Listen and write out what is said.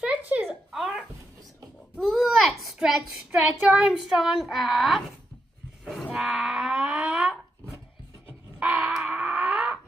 Stretch his arms. Let's stretch, stretch Armstrong. Ah. Ah. Ah.